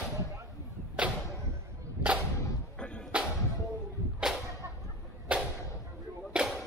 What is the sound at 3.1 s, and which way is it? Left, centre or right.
Music, centre.